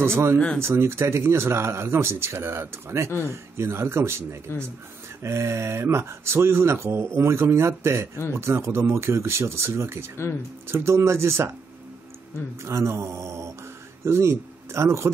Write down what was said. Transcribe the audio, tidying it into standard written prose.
その肉体的にはそれはあるかもしれない、力だとかね、いうのはあるかもしれないけどさ、まあそういうふうなこう思い込みがあって、大人子供を教育しようとするわけじゃん。それと同じでさ、要するに子